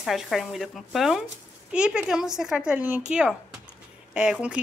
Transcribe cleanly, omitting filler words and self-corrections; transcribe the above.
Tarde de carne moída com pão. E pegamos essa cartelinha aqui, ó. Com